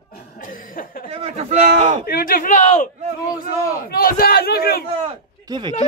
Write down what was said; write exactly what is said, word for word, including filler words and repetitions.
Give it to Flo! Give it to Flo! Flo's on! Flo's on! Look at him! Give it, give